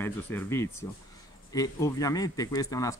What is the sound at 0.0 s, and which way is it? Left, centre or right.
Speech, centre.